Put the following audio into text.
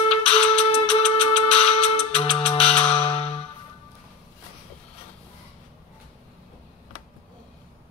(no speech)